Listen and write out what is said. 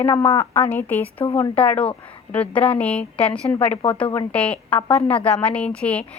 నమ్మా అని తీస్తూ ఉంటాడు. రుద్రాని టెన్షన్ పడిపోతూ ఉంటే అపర్ణ గమనించి.